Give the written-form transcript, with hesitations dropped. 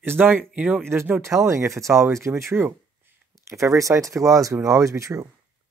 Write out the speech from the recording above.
Is not, you know, there's no telling if it's always going to be true. If every scientific law is going to always be true.